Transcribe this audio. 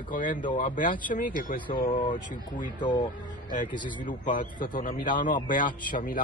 Correndo Abbracciami, che è questo circuito che si sviluppa tutto attorno a Milano, abbraccia Milano.